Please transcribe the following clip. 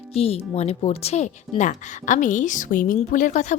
কি মনে পড়ছে? না, আমি সুইমিং পুলের কথা।